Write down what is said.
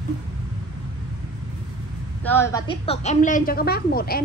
Rồi và tiếp tục em lên cho các bác một em.